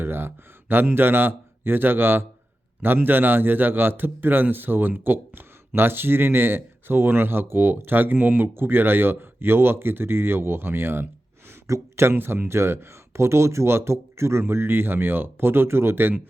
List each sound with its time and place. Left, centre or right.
0.0 s a man's voice: right
12.1 s speech: right